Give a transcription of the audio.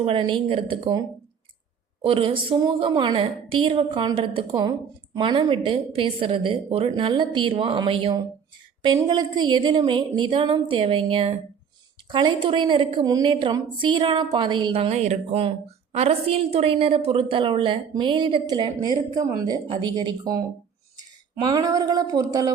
நீங்கிறதுக்கும் ஒரு சுமூகமான தீர்வை காண்றதுக்கும் மனம் விட்டு பேசுறது ஒரு நல்ல தீர்வாக அமையும். பெண்களுக்கு எதிலுமே நிதானம் தேவைங்க. கலைத்துறையினருக்கு முன்னேற்றம் சீரான பாதையில் தாங்க இருக்கும். அரசியல் துறையினரை பொறுத்தளவில் மேலிடத்தில் நெருக்கம் அதிகரிக்கும். மாணவர்களை பொறுத்தளவு.